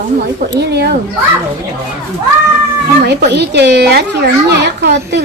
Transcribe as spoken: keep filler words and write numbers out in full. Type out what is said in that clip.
Mỗi bộ ý liêu. Mỗi bộ ý chị á chỉ là nhẹ khó tư.